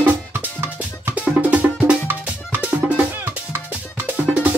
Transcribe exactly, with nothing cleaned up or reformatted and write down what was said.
(no speech)